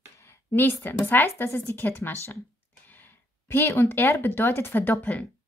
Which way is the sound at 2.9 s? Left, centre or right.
Left.